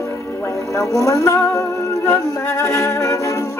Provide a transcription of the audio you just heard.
When a woman loves a man.